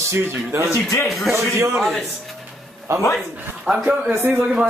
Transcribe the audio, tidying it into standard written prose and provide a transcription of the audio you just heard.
Shoot you. Yes, you did. You were shooting Jonas. What? I'm coming. Steve's looking behind.